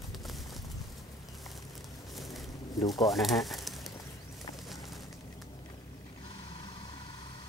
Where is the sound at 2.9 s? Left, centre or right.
Centre.